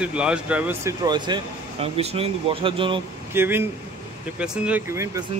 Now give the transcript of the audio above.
Large driver seat রয়েছে এবং পিছনে কিন্তু বসার জন্য কেবিন, যে passenger cabin, passenger.